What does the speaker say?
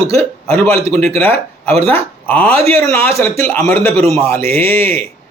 அருள்பாலித்துக் கொண்டிருக்கிறார். அவர்தான் ஆதி அருணாசலத்தில் அமர்ந்த பெருமாளே.